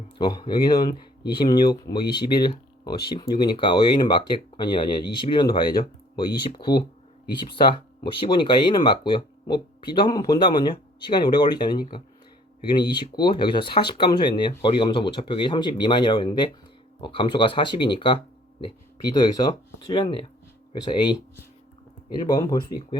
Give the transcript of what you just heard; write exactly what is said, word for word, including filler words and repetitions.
어, 여기는 이십육, 뭐 이십일, 어, 십육이니까 어, A는 맞겠, 아니, 아니, 이십일 년도 봐야죠. 뭐 이십구, 이십사, 뭐 십오니까 A는 맞고요. 뭐 B도 한번 본다면요. 시간이 오래 걸리지 않으니까. 여기는 이십구, 여기서 사십 감소했네요. 거리 감소 모차표기 삼십 미만이라고 했는데 어, 감소가 사십이니까 네, B도 여기서 틀렸네요. 그래서 A 일 번 볼 수 있고요.